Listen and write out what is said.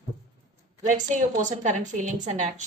Let's see your person current feelings and actions.